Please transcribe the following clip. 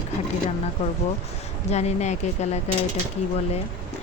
ঘাটি রান্না করব। জানি না এক এক এলাকায় এটা কি বলে।